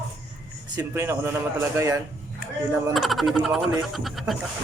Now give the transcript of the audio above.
Siyempre, nauna naman talaga yan. Hindi naman pwedeng mahuli.